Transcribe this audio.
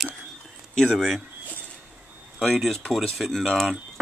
Either way, all you do is pull this fitting down.